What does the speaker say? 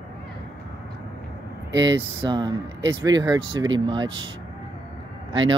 It's really hurts really much. I know.